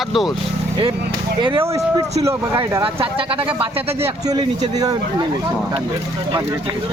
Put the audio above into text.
দোষ? এরেও স্পিড ছিল গাড়িটার, আর চার চাকাটাকে বাঁচাতে যে অ্যাকচুয়ালি নিচের দিকে নেমেছে, ডান দিকে, বাঁ দিকে।